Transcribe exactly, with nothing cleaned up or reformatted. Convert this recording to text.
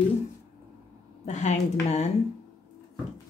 The Hanged Man.